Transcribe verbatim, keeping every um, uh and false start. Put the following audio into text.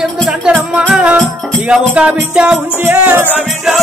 ఎందుకంటారమ్మా ఇక ఒక బిడ్డ ఉంటే.